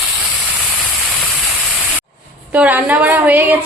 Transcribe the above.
তো রান্না বাড়া হয়ে গেছে।